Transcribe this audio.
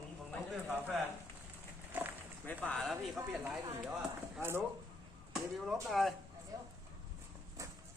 ของนุ๊กเป็นฝาแฝด ไม่ป่าแล้วพี่เขาเปลี่ยนไลน์หนีแล้วอ่ะ ไปนุรีวิวรถหน่อย เร็ว